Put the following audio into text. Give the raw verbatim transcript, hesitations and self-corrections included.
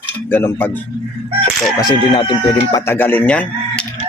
Ganun pag ito kasi hindi natin pwedeng patagalin yan.